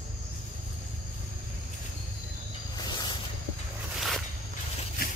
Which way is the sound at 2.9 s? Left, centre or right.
Centre.